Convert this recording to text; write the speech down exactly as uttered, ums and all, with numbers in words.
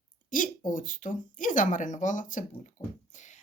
і оцту. І замаринувала цибульку.